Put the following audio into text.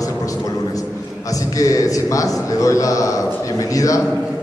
El próximo lunes. Así que, sin más, le doy la bienvenida.